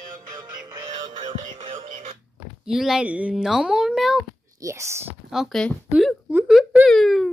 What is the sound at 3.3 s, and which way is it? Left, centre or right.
Speech, centre.